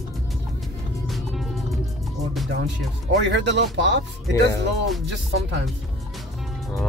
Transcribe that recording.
Oh, the downshifts. Oh, you heard the little pops? It does little, just sometimes.